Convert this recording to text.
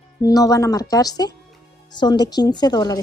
No van a marcarse. Son de $15.